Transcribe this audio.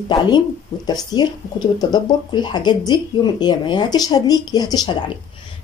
التعليم والتفسير وكتب التدبر، كل الحاجات دي يوم القيامة يا هتشهد ليك يا هتشهد عليك.